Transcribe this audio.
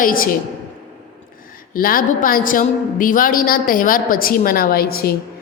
છે. લાભ પાંચમ દિવાળીના તહેવાર પછી મનાવાય છે.